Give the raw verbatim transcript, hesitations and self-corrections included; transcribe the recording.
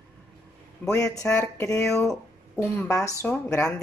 Voy a echar, creo, un vaso grande.